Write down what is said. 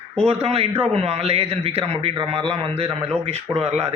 ஒவ்வொருத்தவங்களும் இன்ட்ரோ பண்ணுவாங்கல்ல, ஏஜென்ட் விக்ரம் அப்படின்ற மாதிரிலாம் வந்து நம்ம லோகேஷ் போடுவார்ல. அதே.